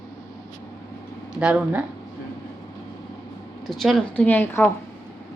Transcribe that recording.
দারুণ না? তো চলো তুমি আগে খাও।